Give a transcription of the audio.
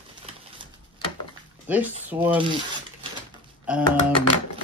This one,